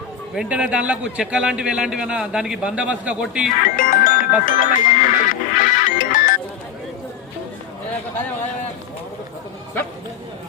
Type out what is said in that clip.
వెంటనే దానిలకు చెక్క లాంటివి ఎలాంటివైనా దానికి బందోబస్తుగా కొట్టి, ఎందుకంటే బస్సులలో ఇవన్నీ ఉంటాయి.